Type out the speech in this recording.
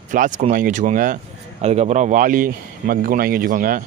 Flask ஒன்று வாங்கி வச்சுக்கோங்க. அதுக்கப்புறம் வாளி மக்கு ஒன்று வாங்கி வச்சுக்கோங்க.